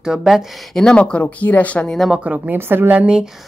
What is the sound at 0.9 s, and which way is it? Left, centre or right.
Speech, left.